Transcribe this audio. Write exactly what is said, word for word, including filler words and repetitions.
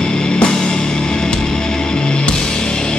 (no speech)